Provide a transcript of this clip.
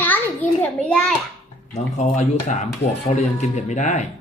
น้องถึงกินเผ็ดไม่ได้อะ น้องเขาอายุ3 ขวบเขาเลยยังกินเผ็ดไม่ได้